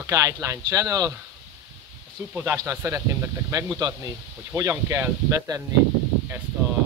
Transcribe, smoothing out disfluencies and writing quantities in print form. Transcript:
Kiteline Channel. A szupozásnál szeretném nektek megmutatni, hogy hogyan kell betenni ezt a